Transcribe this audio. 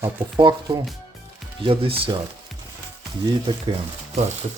А по факту 50. Є і таке. Так, тепер.